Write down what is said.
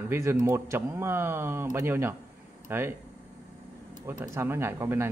Vision 1 chấm bao nhiêu nhỉ? Đấy. Ôi, tại sao nó nhảy qua bên này?